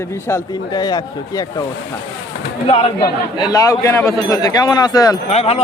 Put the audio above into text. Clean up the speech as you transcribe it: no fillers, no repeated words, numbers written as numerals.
বিশাল, তিনটায় 100, কি একটা অবস্থা। এই লাউ কেনা বেচা চলছে, কেমন আছেন? ভাই ভালো।